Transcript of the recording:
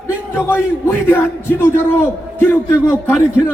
민족의 위대한 지도자로 기록되고 가리키는.